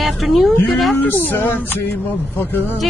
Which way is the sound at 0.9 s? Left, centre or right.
Left.